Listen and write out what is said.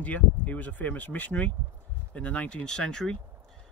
India. He was a famous missionary in the 19th century.